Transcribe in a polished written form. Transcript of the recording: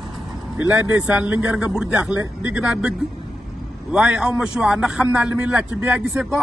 Billaay ndeysaan, li ngeer nga bur jaaxle, digg naa dëgg, waaye aw ma choix ndax xam naa li muy laaj bi yaa gisee ko.